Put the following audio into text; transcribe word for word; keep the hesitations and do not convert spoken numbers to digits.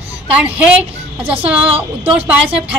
कारण हे जसं उद्धव बाळासाहेब ठाकरे.